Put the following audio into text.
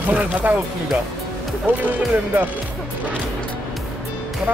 오늘 사타가 없습니다. 고기 드시면 됩니다.